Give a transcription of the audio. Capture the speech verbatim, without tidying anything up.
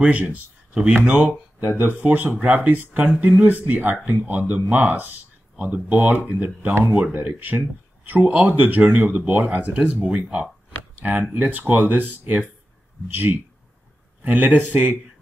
Equations. So we know that the force of gravity is continuously acting on the mass, on the ball in the downward direction throughout the journey of the ball as it is moving up. And let's call this F G. And let us say